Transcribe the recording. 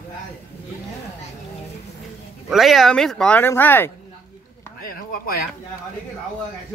Lấy miếng thịt bò đi không thế? Nãy giờ không có quay à?